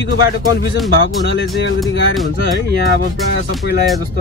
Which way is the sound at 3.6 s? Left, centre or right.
Left.